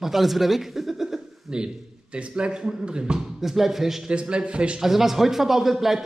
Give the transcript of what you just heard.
Macht alles wieder weg? Nee, das bleibt unten drin. Das bleibt fest. Das bleibt fest. Also was heute verbaut wird, bleibt